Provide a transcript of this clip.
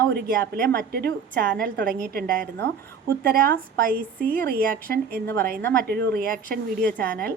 ഒരു ഗ്യാപ്പിലെ മറ്റൊരു ചാനൽ തുടങ്ങിയിട്ടുണ്ടായിരുന്നു, ഉത്തര spicy reaction എന്ന് പറയുന്ന മറ്റൊരു reaction video channel.